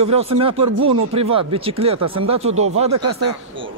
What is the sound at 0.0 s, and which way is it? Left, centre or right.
Speech, centre.